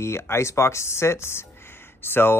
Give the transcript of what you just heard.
The icebox sits. So